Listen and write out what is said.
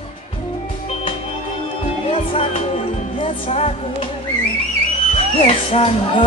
Yes, I could. Yes, I could. Yes, I know.